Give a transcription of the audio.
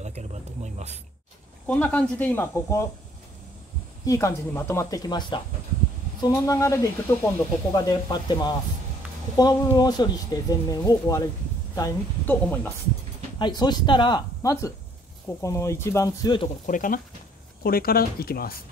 だければと思います。こんな感じで今ここいい感じにまとまってきました。その流れでいくと今度ここが出っ張ってます。ここの部分を処理して前面を終わりたいと思います。はい、そしたらまずここの一番強いところ、これかな、これからいきます。